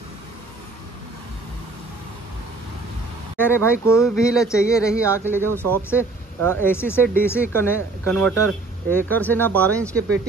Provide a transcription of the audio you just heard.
अरे भाई कोई भी ला चाहिए रही आके ले जाओ शॉप से। एसी से डीसी कन्वर्टर, एकर से ना 12 इंच के पेटी।